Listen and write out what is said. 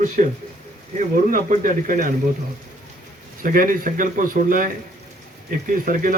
दृश्य हे वरून आपण त्या ठिकाणी अनुभवत आहोत. सगळ्यांनी संकल्प सोडलाय 31 तारखेला.